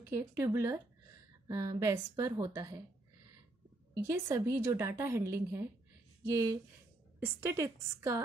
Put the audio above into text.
कि एक tubular base पर होता है। ये सभी जो डाटा हैंडलिंग है ये स्टैटिस्टिक्स का।